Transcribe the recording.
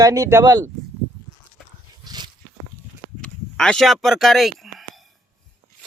आणि डबल अशा प्रकारे.